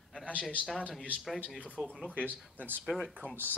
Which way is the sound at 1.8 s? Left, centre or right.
Right.